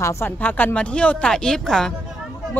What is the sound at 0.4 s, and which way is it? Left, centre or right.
Speech, left.